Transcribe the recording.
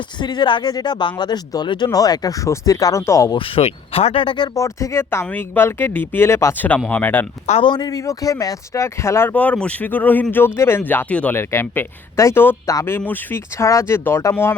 সিরিজের আগে যেটা বাংলাদেশ দলের জন্য একটা স্বস্তির কারণ তো অবশ্যই। হার্ট অ্যাটাকের পর থেকে তামিম ইকবালকে ডিপিএলে পাচ্ছে না মোহামেডান। আবাহনীর বিপক্ষে ম্যাচটা খেলার পর মুশফিকুর রহিম যোগ দেবেন জাতীয় দলের ক্যাম্পে। তাই তো তামিম মুশফিক ছাড়া যে দলটা।